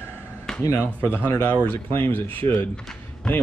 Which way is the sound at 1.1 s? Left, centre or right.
Left.